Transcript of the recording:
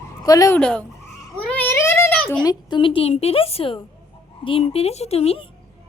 কোলে উড়াও। তুমি তুমি ডিম পেরেছো? ডিম পেরেছো তুমি?